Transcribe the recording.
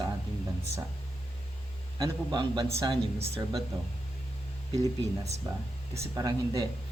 Ating bansa. Ano po ba ang bansa niyo, Mr. Bato? Pilipinas ba? Kasi parang hindi.